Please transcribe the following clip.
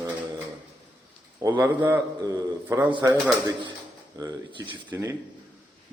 Onları da Fransa'ya verdik iki çiftini.